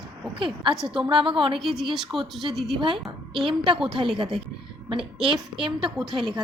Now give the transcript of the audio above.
ওকে, আচ্ছা, তোমরা আমাকে অনেকেই জিজ্ঞেস করছো যে দিদিভাই এমটা কোথায় লেখা থাকে, মানে এফ এমটা কোথায় লেখা।